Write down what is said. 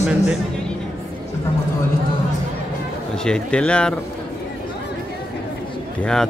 Allí hay telar, teatro.